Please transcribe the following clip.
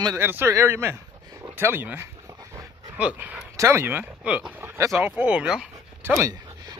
At a certain area, man. I'm telling you, man. Look, I'm telling you, man. Look, that's all four of them, y'all. I'm telling you.